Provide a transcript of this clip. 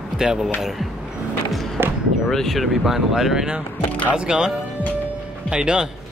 They have a lighter. I really shouldn't be buying a lighter right now. How's it going? How you doing?